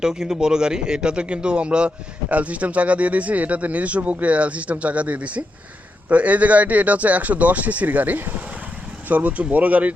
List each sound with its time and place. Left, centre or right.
0.0 s speech: centre; by 9.9 s right